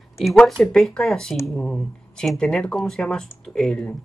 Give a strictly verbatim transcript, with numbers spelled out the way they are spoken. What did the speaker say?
Igual se pesca sin, sin tener, ¿cómo se llama? El,